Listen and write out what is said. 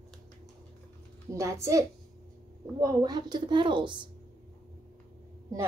That's it. Whoa, what happened to the petals?